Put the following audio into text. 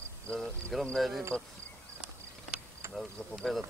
Да гръмне един път за победата.